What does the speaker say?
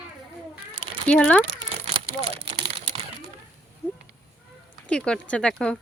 কি হলো? কি করছে দেখো।